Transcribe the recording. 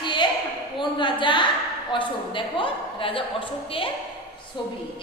কোন রাজা? অশোক। দেখো রাজা অশোকের ছবি।